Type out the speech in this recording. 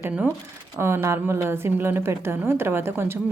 పెట్టను, నార్మల్ సిమ్లోనే పెడతాను. తర్వాత కొంచెం.